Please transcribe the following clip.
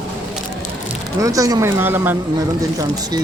Meron siyang yung may mga laman, meron din siyang skin.